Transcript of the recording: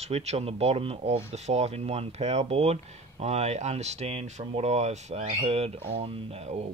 Switch on the bottom of the 5-in-1 powerboard. I understand from what I've heard on or